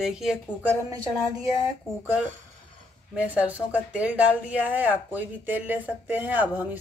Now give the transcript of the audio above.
देखिए कुकर हमने चढ़ा दिया है। कुकर में सरसों का तेल डाल दिया है, आप कोई भी तेल ले सकते हैं। अब हम।